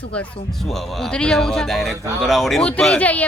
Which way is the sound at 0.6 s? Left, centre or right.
Centre.